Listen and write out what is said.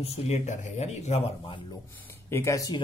Insulator है, यानी rubber मान लो, एक ऐसी।